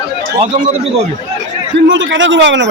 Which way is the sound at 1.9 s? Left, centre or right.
Right.